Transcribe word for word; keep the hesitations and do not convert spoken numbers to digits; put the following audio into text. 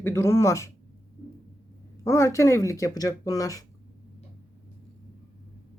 Bir durum var. Ama erken evlilik yapacak bunlar.